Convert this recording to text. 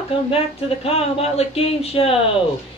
Welcome back to the Kyle Bartlett Game Show!